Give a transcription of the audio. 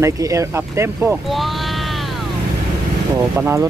Nike Air Uptempo. Wow! Oh, panalo.